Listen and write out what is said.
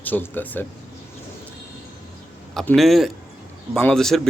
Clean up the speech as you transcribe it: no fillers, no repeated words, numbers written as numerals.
চলতেছে। আপনি বাংলাদেশের।